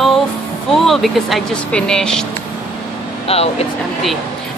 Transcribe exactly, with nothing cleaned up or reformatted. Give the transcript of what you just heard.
Full because I just finished. Oh, it's empty.